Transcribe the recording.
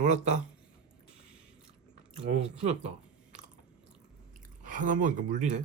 놀았다. 어우, 큰일 났다. 하나 먹으니까 물리네.